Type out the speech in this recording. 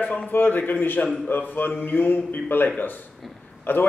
Platform for recognition for new people like us. Otherwise,